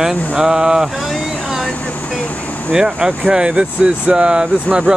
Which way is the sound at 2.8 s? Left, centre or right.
Centre.